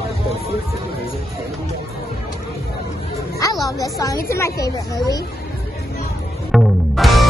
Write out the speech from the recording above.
I love this song. It's in my favorite movie.